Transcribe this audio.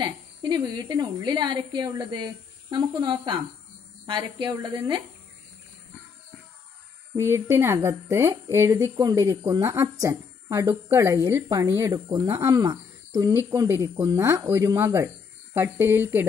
ഇനി വീട്ടിനുള്ളിൽ ആരൊക്കെയാ ഉള്ളത്? നമുക്ക് നോക്കാം ആരൊക്കെയാ ഉള്ളതെന്ന്. വീട്ടിനകത്ത് എഴുതിക്കൊണ്ടിരിക്കുന്ന അച്ഛൻ, അടുക്കളയിൽ പണിയെടുക്കുന്ന അമ്മ, തുന്നിക്കൊണ്ടിരിക്കുന്ന ഒരു മകൾ, കട്ടിലിൽ.